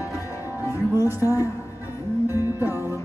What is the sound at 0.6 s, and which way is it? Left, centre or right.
Music, right.